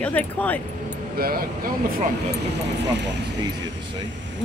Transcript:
Oh, they're quite... They're on the front, look. Look on the front one's easier to see.